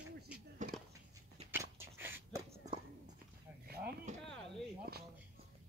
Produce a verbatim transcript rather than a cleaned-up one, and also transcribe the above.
Golly.